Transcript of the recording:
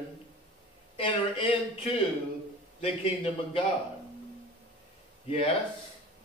Enter into the kingdom of God? Yes.